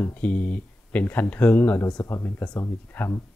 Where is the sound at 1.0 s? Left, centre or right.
Left.